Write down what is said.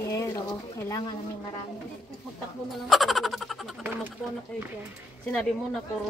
Yero. Kailangan namin marami. Magtakbo na lang kayo. Magkuha na kayo dyan. Sinabi mo na puro.